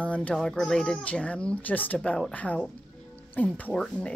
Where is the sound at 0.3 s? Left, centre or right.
Centre.